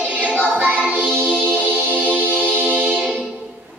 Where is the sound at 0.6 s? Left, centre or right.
Right.